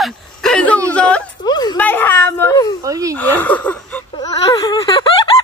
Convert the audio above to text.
Cái rụng rốn bay hàm rồi. Có gì vậy?